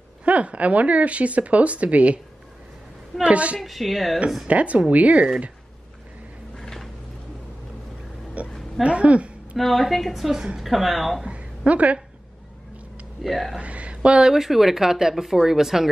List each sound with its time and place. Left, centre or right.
0.2 s speech: right
3.3 s speech: right
3.5 s a woman's voice: centre
4.5 s speech: right
6.5 s a sound: centre
8.4 s a sound: right
8.8 s a woman's voice: right
9.6 s a woman's voice: centre
11.2 s a sound: right
13.2 s a woman's voice: centre
13.6 s speech: right
14.0 s speech: right
14.3 s speech: centre